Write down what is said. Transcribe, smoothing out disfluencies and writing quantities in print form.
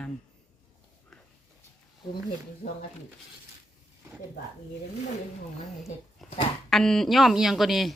กูเห็ดอยู่2 อาทิตย์ เป็นบาปอีเลยมันบ่เห็นหงมันเห็ดตา อันย่อมเอียงก็นี่